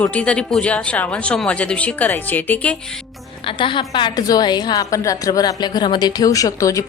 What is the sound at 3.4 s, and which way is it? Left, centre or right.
Speech, left.